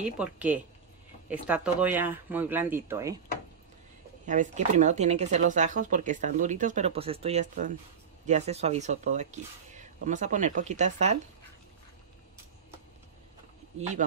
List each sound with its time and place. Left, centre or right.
0.0 s speech: centre
4.3 s speech: right